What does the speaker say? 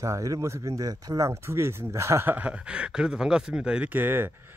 자, 이런 모습인데 탈랑 두 개 있습니다. 그래도 반갑습니다. 이렇게.